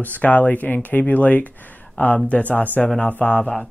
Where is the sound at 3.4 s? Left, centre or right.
Centre.